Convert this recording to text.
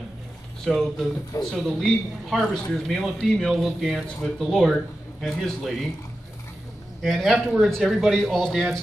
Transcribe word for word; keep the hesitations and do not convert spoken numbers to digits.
So the, so the lead harvesters, male and female, will dance with the Lord and his lady. And afterwards, everybody all dances.